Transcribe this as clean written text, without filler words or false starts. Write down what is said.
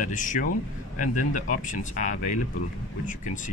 That is shown, and then the options are available, which you can see.